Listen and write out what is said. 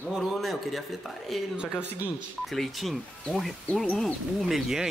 Demorou, né? Eu queria afetar ele. Só que é o seguinte, Cleitinho, o Melian,